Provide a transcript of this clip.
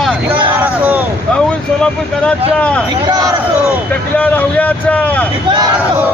Rahul सोलापूरकरांचा, टकल्या राहुल्याचा.